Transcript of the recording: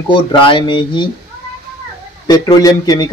को ड्राई में ही petroleum chemical.